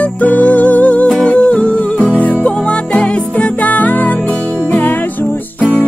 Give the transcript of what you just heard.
Com a destra da minha justiça.